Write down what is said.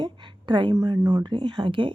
Try ಮಾಡಿ ನೋಡಿರಿ. ಹಾಗೆ.